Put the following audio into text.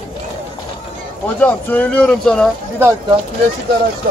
Hocam söylüyorum sana. Bir dakika. Klasik araçlar.